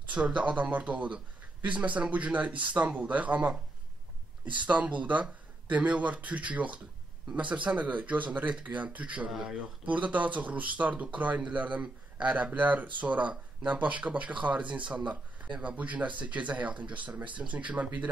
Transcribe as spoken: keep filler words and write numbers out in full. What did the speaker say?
Çöldə adamlar doludur. Biz məsələn bu günlər İstanbuldayıq, amma İstanbulda demək olar türk yoxdur. Məsələn sən də görürsən də redki, yəni türk görünür. Hə, yoxdur. Burada daha çox ruslardır, Ukraynalılardan, ərəblər, sonra nə başqa-başqa xarici insanlar. Və bu günlər sizə gecə həyatını göstərmək istəyirəm. Çünki mən bilirəm.